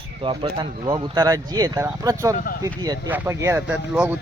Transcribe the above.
તો આપણે ત્યાં બ્લોગ ઉતારવા જઈએ ત્યારે આપણે શાંતિથી હતી, આપણે ઘેર હતા બ્લોગ.